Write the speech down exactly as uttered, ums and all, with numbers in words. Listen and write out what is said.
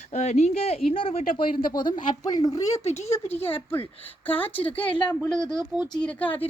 நீங்கள் இன்னொரு வீட்டை போயிருந்த போதும் ஆப்பிள் நிறைய பெரிய பெரிய ஆப்பிள் காய்ச்சிருக்கு, எல்லாம் விழுகுது, பூச்சி இருக்குது, அது.